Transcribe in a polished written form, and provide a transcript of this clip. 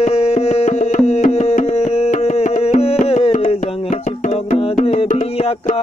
Jange sipok na de biaka.